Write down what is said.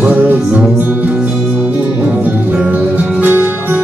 World nowhere.